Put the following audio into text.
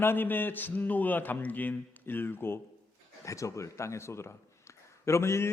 하나님의 진노가 담긴 일곱 대접을 땅에 쏘더라. 여러분,